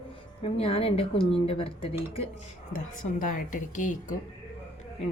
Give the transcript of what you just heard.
ഞാൻ എന്റെ കുഞ്ഞിന്റെ ബർത്ത്ഡേക്ക് ഇതാ സ്വന്തമായിട്ടൊരു കേക്കും.